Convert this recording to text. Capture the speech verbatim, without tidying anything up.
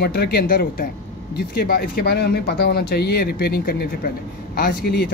Inverter के अंदर होता है, जिसके बाद इसके बारे में हमें पता होना चाहिए रिपेयरिंग करने से पहले। आज के लिए।